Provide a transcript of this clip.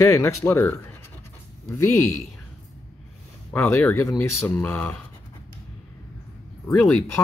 Okay, next letter, V. Wow, they are giving me some really